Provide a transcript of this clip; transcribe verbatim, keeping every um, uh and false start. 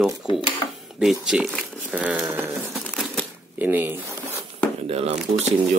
Shinjoku D C. Nah, ini ada lampu Shinjoku.